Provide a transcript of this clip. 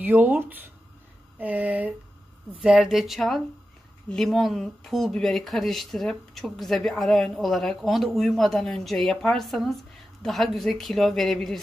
Yoğurt, zerdeçal, limon, pul biberi karıştırıp çok güzel bir ara öğün olarak onu da uyumadan önce yaparsanız daha güzel kilo verebilirsiniz.